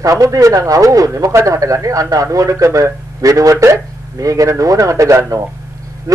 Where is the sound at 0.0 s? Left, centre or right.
Right.